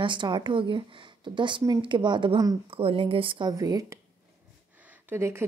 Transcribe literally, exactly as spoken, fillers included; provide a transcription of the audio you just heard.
Start हो गया। तो दस मिनट के बाद अब हम खोलेंगे इसका वेट। तो देखें।